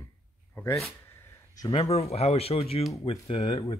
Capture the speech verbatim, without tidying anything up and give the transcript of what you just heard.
Okay, so remember how I showed you with the with